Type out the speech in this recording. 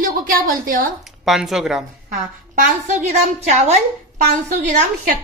को क्या बोलते हो? 500 ग्राम। हाँ, 500 ग्राम चावल, 500 ग्राम शक्कर।